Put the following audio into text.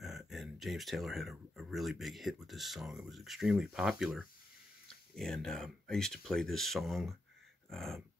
And James Taylor had a really big hit with this song. It was extremely popular. And I used to play this song.